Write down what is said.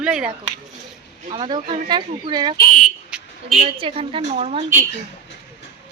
দেখো, আমাদের ওখানকার কুকুর এরকম, এগুলো হচ্ছে এখানকার নর্মাল কুকুর।